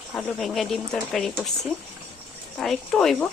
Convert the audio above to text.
আলু ভেঙ্গা ডিম তরকারি করছি, আর একটু হইব।